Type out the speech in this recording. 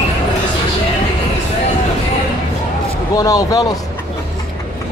What's going on, fellas?